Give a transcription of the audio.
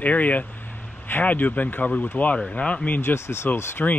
Area had to have been covered with water. And I don't mean just this little stream.